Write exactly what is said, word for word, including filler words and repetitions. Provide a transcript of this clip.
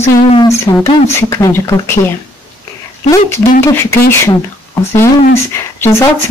The illness and don't seek medical care. Late identification of the illness results.